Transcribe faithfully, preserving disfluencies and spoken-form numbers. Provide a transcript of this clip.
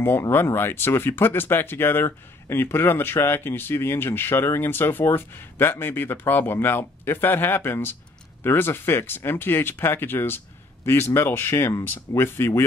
Won't run right. So if you put this back together and you put it on the track and you see the engine shuddering and so forth, that may be the problem. Now, if that happens, there is a fix. M T H packages these metal shims with the wheel.